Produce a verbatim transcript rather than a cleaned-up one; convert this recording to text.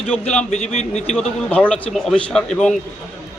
যোগ দিলাম। বিজেপির নীতিগতগুলো ভালো লাগছে, অমিত শাহ এবং।